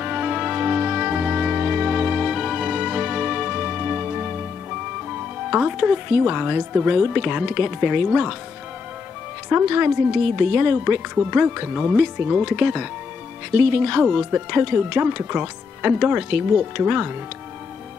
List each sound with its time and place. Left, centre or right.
0.0 s music: centre
5.5 s speech: centre
9.5 s speech: right